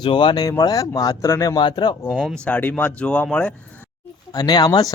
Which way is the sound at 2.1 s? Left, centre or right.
Centre.